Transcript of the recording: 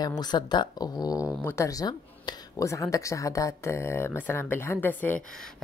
مصدق ومترجم. وإذا عندك شهادات مثلا بالهندسة.